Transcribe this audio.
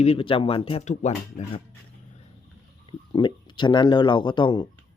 วิตประจำวันแทบทุกวันนะครับ ฉะนั้นแล้วเราก็ต้อง